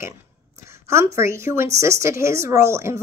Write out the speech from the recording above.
Humphrey, who insisted his role in